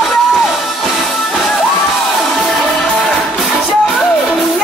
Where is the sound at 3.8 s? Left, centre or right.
Centre.